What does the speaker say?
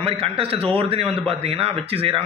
மாதிரி கண்டஸ்டன்ஸ் ஒவ்வொருத்தனையும் வந்து பார்த்தீங்கன்னா வச்சு செய்கிறாங்க.